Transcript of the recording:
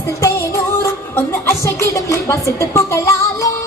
തേനൂറും ഒന്ന് അശകിടും ലിബാസിട്ട് പുകളാലേ.